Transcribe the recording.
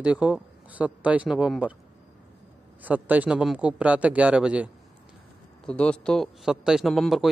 देखो 27 नवंबर को प्रातः 11 बजे। तो दोस्तों 27 नवंबर को।